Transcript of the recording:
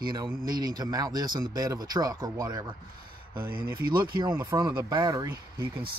You know, needing to mount this in the bed of a truck or whatever. And if you look here on the front of the battery, you can